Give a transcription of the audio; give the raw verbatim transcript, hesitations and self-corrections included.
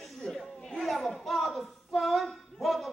We have a father-son, brother.